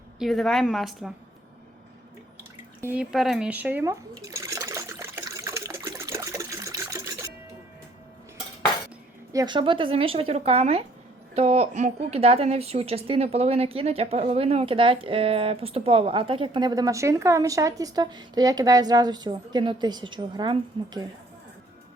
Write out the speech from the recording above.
І вливаємо масло. І перемішуємо. Якщо будете замішувати руками, то муку кидати не всю, частину половину кинуть, а половину кидають поступово. А так як в мене буде машинка мішати тісто, то я кидаю зразу всю. Кину 1000 грам муки.